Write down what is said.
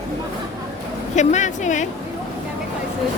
เค็มมากใช่ไหม แม่ไม่เคยซื้อ